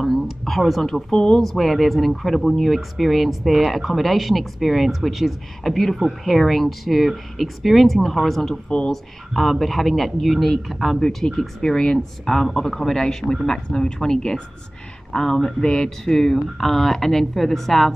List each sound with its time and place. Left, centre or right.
0.0 s speech: centre
1.1 s speech: centre
1.4 s speech: centre
8.6 s speech: left
8.9 s speech: centre
11.2 s speech: centre